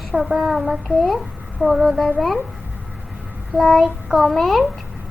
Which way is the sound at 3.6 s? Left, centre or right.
Centre.